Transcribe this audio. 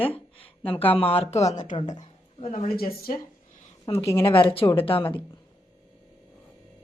നമുക്ക് ആ മാർക്ക് വന്നിട്ടുണ്ട്. അപ്പോൾ നമ്മൾ ജസ്റ്റ് നമുക്കിങ്ങനെ വരച്ചു കൊടുത്താൽ മതി.